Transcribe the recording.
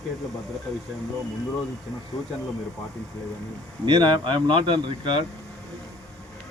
బ్యారికేడ్ల భద్రత విషయంలో ముందు రోజు ఇచ్చిన సూచనలు మీరు పాటించలేదని. నేను I'm not on record.